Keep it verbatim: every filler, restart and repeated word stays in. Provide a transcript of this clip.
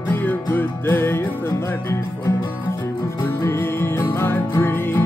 Be a good day if the night before she was with me in my dream.